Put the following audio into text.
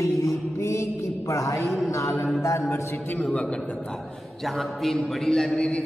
लिपि की पढ़ाई नालंदा यूनिवर्सिटी में हुआ करता था, जहां 3 बड़ी लाइब्रेरी।